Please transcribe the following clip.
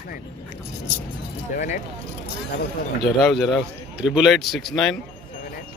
7844. జరావు జరావు. 88869.